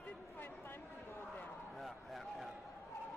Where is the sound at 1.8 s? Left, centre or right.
Centre.